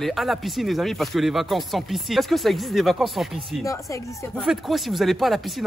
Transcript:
Aller à la piscine, les amis, parce que les vacances sans piscine. Est-ce que ça existe des vacances sans piscine? Non, ça existe pas. Vous faites quoi si vous n'allez pas à la piscine?